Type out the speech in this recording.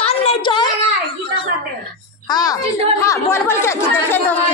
नहीं जाए। हाँ हाँ, बोल बोल के कि देखिए दोस्तों।